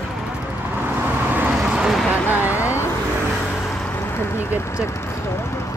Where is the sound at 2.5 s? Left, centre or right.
Left.